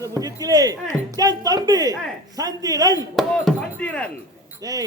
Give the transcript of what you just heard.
புஜத்திலே என் தம்பி சந்திரன். ஓ சந்திரன். டேய்.